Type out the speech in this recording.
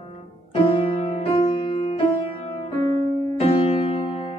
(no speech)